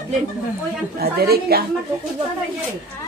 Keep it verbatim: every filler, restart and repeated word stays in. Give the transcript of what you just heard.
Ah, diri ka.